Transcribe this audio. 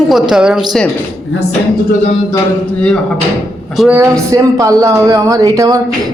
করতে হবে এরকম সেম। হ্যাঁ, সেম দুটো জন দর হবে। পুরো এরকম সেম পাল্লা হবে আমার। এইটা আমার।